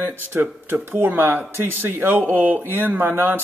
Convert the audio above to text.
To pour my TCO oil in my non.